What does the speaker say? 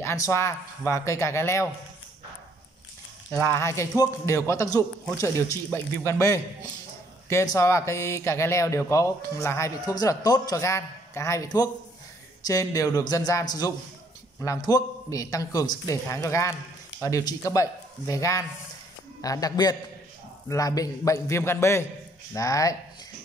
An xoa và cây cà gai leo là hai cây thuốc đều có tác dụng hỗ trợ điều trị bệnh viêm gan B. Cây an xoa và cây cà gai leo đều có là hai vị thuốc rất là tốt cho gan. Cả hai vị thuốc trên đều được dân gian sử dụng làm thuốc để tăng cường sức đề kháng cho gan và điều trị các bệnh về gan, đặc biệt là bệnh viêm gan B. Đấy.